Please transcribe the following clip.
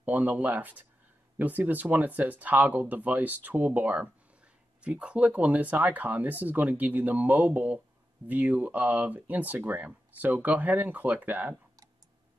On the left, you'll see this one that says Toggle Device Toolbar. If you click on this icon, this is going to give you the mobile view of Instagram. So go ahead and click that.